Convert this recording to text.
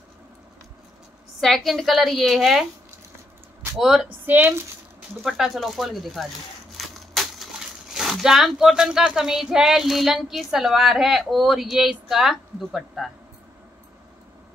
Second colour ये है और सेम दुपट्टा, चलो खोल के दिखा दी। जाम कॉटन का कमीज है, लीलन की सलवार है और ये इसका दुपट्टा है।